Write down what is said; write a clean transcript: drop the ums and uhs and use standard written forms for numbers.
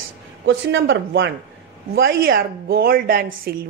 Question number 1. Why are gold and silver